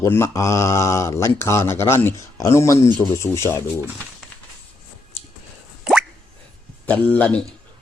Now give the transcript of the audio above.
ఉన్న ఆ లంకా నగరాన్ని హనుమంతుడు చూశాడు. తెల్లని